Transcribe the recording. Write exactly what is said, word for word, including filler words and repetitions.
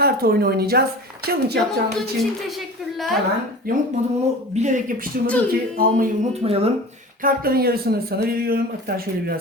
Kart oyunu oynayacağız. Challenge yapacağım için Yamulttuğun için teşekkürler. Hemen yamultmadım, onu bilerek yapıştırmadım ki almayı unutmayalım. Kartların yarısını sana veriyorum. Hatta şöyle biraz.